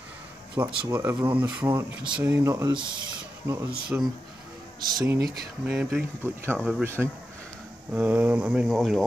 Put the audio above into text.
Flats or whatever on the front. You can see not as scenic maybe, but you can't have everything. I mean, you know,